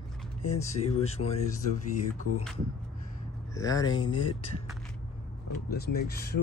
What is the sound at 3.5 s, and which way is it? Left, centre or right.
Speech, centre.